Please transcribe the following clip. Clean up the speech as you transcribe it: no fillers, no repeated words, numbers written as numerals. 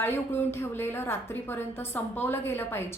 सकाळी उकळून ठेवलेलं रात्रीपर्यंत संपवलं गेलं पाहिजे.